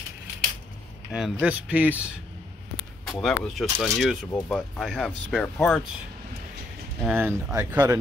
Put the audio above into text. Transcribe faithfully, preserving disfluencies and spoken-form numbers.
And this piece, well, that was just unusable, but I have spare parts, and I cut a